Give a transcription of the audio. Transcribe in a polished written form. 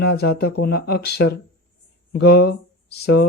જાતકોના અક્ષર ગ, સ.